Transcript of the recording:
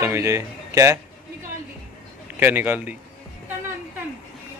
क्या है? निकाल दी। क्या निकाल दी? तन।